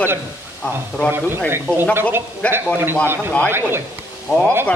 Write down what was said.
ตลอดถึงไอ้องค์นักรบและบริวารทั้งหลายด้วย ขอประ